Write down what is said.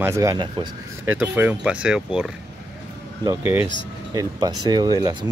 Más ganas, pues. Esto fue un paseo por lo que es el Paseo de las